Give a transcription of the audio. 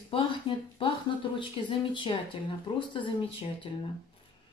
Пахнут ручки замечательно, просто замечательно.